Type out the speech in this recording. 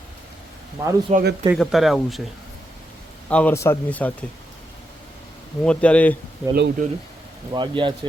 મારું સ્વાગત કંઈક અત્યારે આવું છે આ વરસાદની સાથે. હું અત્યારે વહેલો ઉઠ્યો છું, વાગ્યા છે.